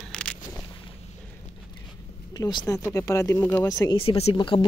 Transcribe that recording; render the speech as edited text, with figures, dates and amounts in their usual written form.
Close na to kay para di mo gawas ang easy basig.